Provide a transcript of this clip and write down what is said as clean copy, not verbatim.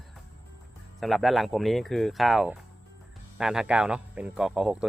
สำหรับด้านหลังผมนี้คือข้าว น่าน59เนาะเป็นกข6ตัว